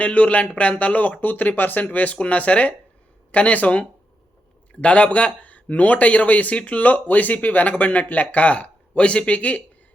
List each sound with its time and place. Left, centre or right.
0.0 s speech: left